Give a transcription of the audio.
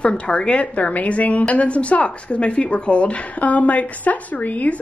from Target. They're amazing. And then some socks because my feet were cold. My accessories.